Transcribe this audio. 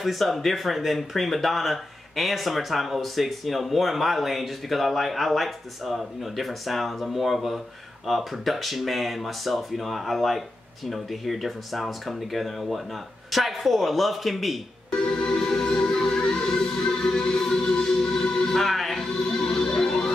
Something different than Prima Donna and Summertime 06, you know, more in my lane, just because I like this, you know, different sounds. I'm more of a production man myself, you know. I like, you know, to hear different sounds come together and whatnot. Track 4, Love Can Be. Alright.